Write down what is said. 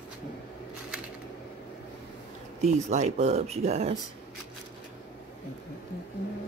These light bulbs, you guys.